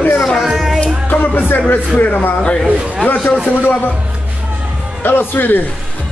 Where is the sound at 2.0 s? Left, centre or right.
Left.